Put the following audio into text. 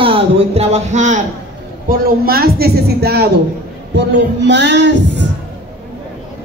En trabajar por los más necesitados, por los más.